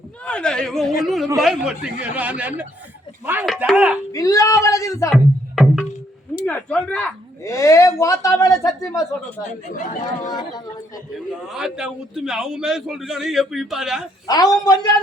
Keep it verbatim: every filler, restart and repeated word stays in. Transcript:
என்னடா இவன் ஒண்ணும் பய மாட்டேங்கிறான். என்ன மானத்தா? வில்லா வழங்குது சாமி. உண்மையா சொல்ற? ஏ ஓத்தா மேல சத்தியமா சொல்றேன் சாமி. எங்க ஆத்தா உத்துமே அவங்க மேல சொல்றானே, எப்படி பாரு. அவன் கொஞ்சம்.